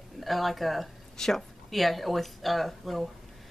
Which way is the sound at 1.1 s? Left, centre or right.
Centre.